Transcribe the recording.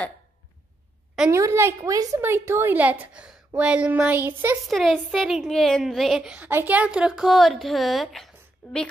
And you're like, where's my toilet? Well, my sister is sitting in there. I can't record her.